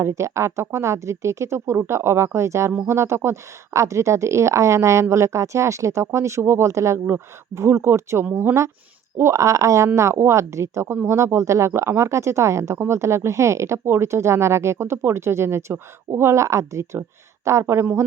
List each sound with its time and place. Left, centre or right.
0.0 s speech: right
8.2 s speech: right
9.1 s speech: right